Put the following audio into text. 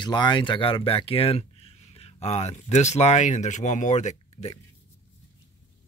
Lines, I got them back in. This line, and there's one more that.